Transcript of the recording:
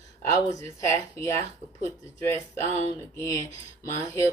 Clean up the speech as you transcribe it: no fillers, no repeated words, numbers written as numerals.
I was just happy I could put the dress on again. My hips.